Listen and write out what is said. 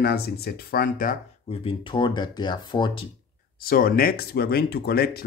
In Setfanta, we've been told that they are 40. So next, we're going to collect